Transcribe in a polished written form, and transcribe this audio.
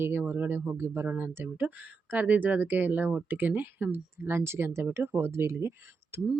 ಹೀಗೆ ಹೊರಗಡೆ ಹೋಗಿ ಬರೋಣ ಅಂತೇಳ್ಬಿಟ್ಟು ಕರೆದಿದ್ರು. ಅದಕ್ಕೆ ಎಲ್ಲ ಒಟ್ಟಿಗೆ ಲಂಚ್ಗೆ ಅಂತೇಳ್ಬಿಟ್ಟು ಹೋದ್ವಿ ಇಲ್ಲಿಗೆ. ತುಂಬ.